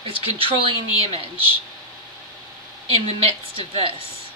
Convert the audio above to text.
It's controlling the image in the midst of this.